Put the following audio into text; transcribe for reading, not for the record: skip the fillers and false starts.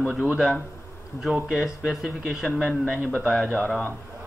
मौजूद है जो कि स्पेसिफिकेशन में नहीं बताया जा रहा।